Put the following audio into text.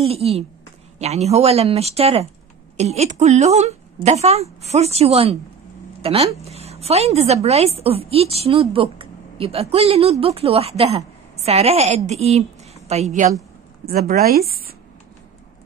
E. يعني هو لما اشترى ال eight كلهم دفع 41، تمام. Find the price of each notebook. يبقى كل notebook لوحدها سعرها قد إيه؟ طيب يلا، the price.